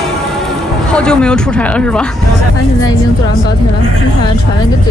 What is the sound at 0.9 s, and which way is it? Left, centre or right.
Speech, centre.